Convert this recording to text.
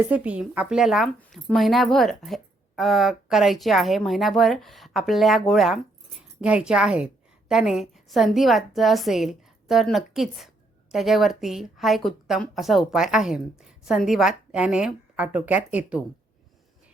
Recipe आपल्याला महिनाभर करायची आहे. महिनाभर आपल्याला या गोळ्या घ्यायच्या आहेत. त्याने संधिवात जर असेल तर नक्कीच त्याच्यावरती हा एक उत्तम असा उपाय आहे. संधिवात याने आटोक्यात येतो.